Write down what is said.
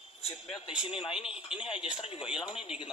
Seat belt di sini. Nah, ini adjuster juga hilang nih di.